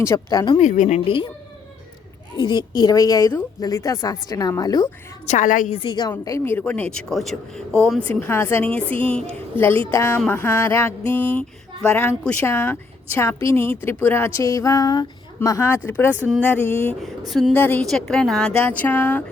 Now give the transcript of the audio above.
చెప్తాను, మీరు వినండి. ఇది 25 లలితా సహస్రనామాలు చాలా ఈజీగా ఉంటాయి, మీరు కూడా నేర్చుకోవచ్చు. ఓం సింహాసనేసి లలిత మహారాజ్ఞి వరాంకుశ చాపిని త్రిపురా చేవ మహాత్రిపుర సుందరి సుందరి చక్రనాదాచ.